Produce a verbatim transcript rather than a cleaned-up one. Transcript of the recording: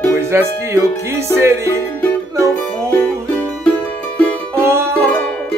Coisas que eu quis ser e não fui. Oh.